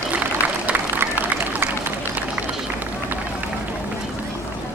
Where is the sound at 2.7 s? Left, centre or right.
Right.